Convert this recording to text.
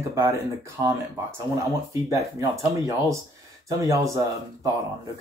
About it in the comment box. I want feedback from y'all. Tell me y'all's thought on it.